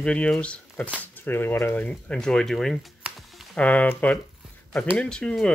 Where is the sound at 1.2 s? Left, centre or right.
Left.